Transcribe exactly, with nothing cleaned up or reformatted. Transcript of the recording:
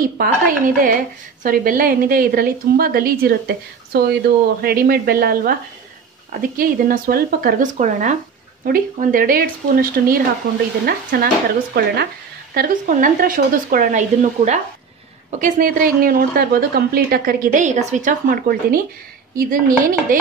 ಈ ಪಾಕ ಏನಿದೆ, ಸಾರಿ ಬೆಲ್ಲ ಏನಿದೆ, ಇದರಲ್ಲಿ ತುಂಬ ಗಲೀಜಿರುತ್ತೆ. ಸೊ ಇದು ರೆಡಿಮೇಡ್ ಬೆಲ್ಲ ಅಲ್ವಾ, ಅದಕ್ಕೆ ಇದನ್ನು ಸ್ವಲ್ಪ ಕರಗಿಸ್ಕೊಳ್ಳೋಣ. ನೋಡಿ, ಒಂದೆರಡೆರಡು ಸ್ಪೂನಷ್ಟು ನೀರು ಹಾಕ್ಕೊಂಡು ಇದನ್ನು ಚೆನ್ನಾಗಿ ಕರಗಿಸ್ಕೊಳ್ಳೋಣ. ಕರಗಿಸ್ಕೊಂಡ ನಂತರ ಶೋಧಿಸ್ಕೊಳ್ಳೋಣ ಇದನ್ನು ಕೂಡ. ಓಕೆ ಸ್ನೇಹಿತರೆ, ಈಗ ನೀವು ನೋಡ್ತಾ ಇರ್ಬೋದು ಕಂಪ್ಲೀಟಾಗಿ ಕರಗಿದೆ. ಈಗ ಸ್ವಿಚ್ ಆಫ್ ಮಾಡ್ಕೊಳ್ತೀನಿ. ಇದನ್ನೇನಿದೆ.